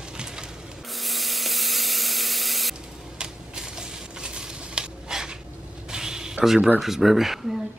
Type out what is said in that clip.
How's your breakfast, baby? Really